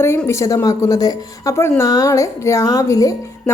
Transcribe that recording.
വിശദമാക്കുന്നത്. അപ്പോൾ നാളെ രാവിലെ.